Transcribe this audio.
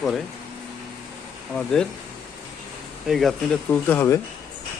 পরে আমাদের এই গাঁথনিটা তুলতে হবে।